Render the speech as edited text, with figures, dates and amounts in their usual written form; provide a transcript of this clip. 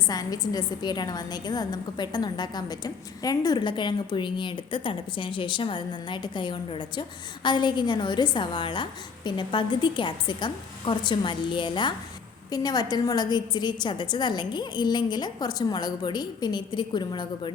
സാൻഡ്വിച്ചിന്റെ recipe ആയിട്ടാണ് വന്നേക്കുന്നത്. അത് നമുക്ക് പെട്ടെന്ന് ഉണ്ടാക്കാൻ പറ്റും. 2 ഉരുളക്കിഴങ്ങ് പുഴുങ്ങിയെടുത്ത് തണുപ്പിച്ചതിന് ശേഷം അത് നന്നായിട്ട് കൈ കൊണ്ട് ഉടച്ചു. അതിലേക്ക് ഞാൻ ഒരു സവാള, പിന്നെ പകുതി ക്യാപ്സിക്കം, കുറച്ച് മല്ലിയില, പിന്നെ വറ്റൽമുളക് ഇച്ചിരി ചതച്ചതല്ലെങ്കിൽ ഇല്ലെങ്കിൽ കുറച്ച് മുളക് പൊടി, പിന്നെ ഇത്തിരി കുരുമുളക് പൊടി.